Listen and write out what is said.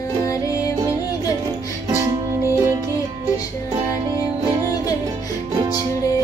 किनारे मिल गए, जीने के इशारे मिल गए, बिछड़े।